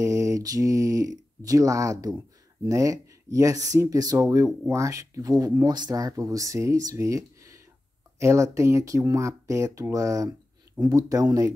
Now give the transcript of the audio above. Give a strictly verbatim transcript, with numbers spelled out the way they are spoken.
É, de, de lado, né? E assim, pessoal, eu acho que vou mostrar para vocês ver. Ela tem aqui uma pétala, um botão, né?